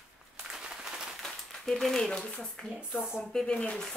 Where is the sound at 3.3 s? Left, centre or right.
Centre.